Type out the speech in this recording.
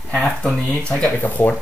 Have ตัวนี้ใช้กับเอกพจน์